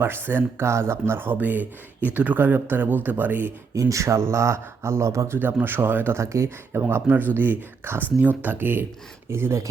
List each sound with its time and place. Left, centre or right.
0.0 s speech: right
3.8 s speech: right
5.4 s speech: right